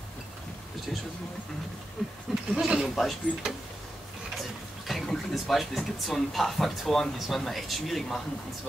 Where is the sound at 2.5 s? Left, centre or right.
Centre.